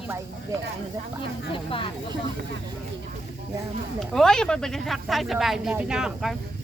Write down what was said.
ใบแดงนี่ก็ โอ้ยมันเป็นทักทายสบายดีพี่น้องกัน